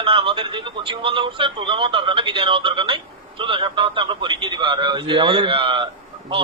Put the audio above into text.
না, আমাদের যেহেতু কোচিং বন্ধ করছে, প্রোগ্রামও দরকার নেই, বিদায় নেওয়ার দরকার নেই। সোজা সপ্তাহ হচ্ছে আমরা পরীক্ষা দিব। আর ওই যে আমাদের।